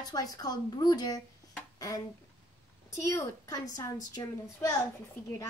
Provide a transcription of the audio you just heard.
That's why it's called Bruder, and to you it kind of sounds German as well if you figure it out.